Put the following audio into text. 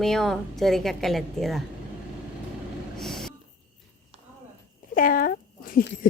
അമ്മയോ ചെറിക്കക്കലെത്തിയതാ.